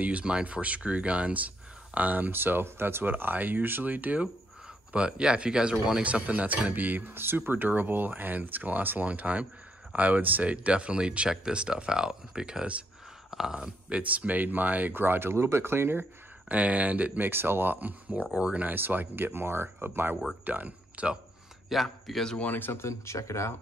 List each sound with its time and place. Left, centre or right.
0.2 s speech: right
4.9 s speech: right
6.0 s speech: right; by 13.7 s centre
13.8 s speech: right
16.4 s speech: right
17.3 s speech: right
18.8 s speech: right
20.4 s speech: right
21.8 s a man's voice: centre
22.4 s speech: left
22.7 s speech: left